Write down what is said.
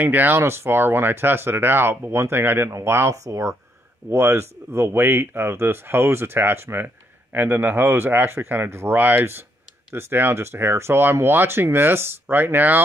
Down as far when I tested it out, but one thing I didn't allow for was the weight of this hose attachment, and then the hose actually kind of drives this down just a hair. So I'm watching this right now.